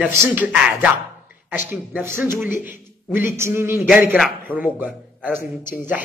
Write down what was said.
Nafsent laɛda. Ackin-d nafsent willi ttininin gan kra ḥ unmuggar. Ar asn nttini.